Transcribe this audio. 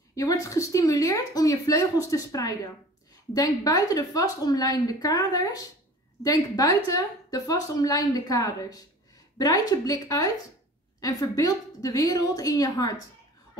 Je wordt gestimuleerd om je vleugels te spreiden. Denk buiten de vastomlijnde kaders. Denk buiten de vastomlijnde kaders. Breid je blik uit en verbeeld de wereld in je hart.